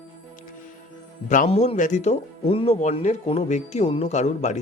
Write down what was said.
ব্রাহ্মণ ব্যতীত অন্য বর্ণের কোনো ব্যক্তি অন্য কারুর বাড়ি।